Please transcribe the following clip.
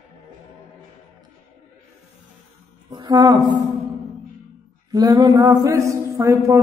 Half. 11 half is 5.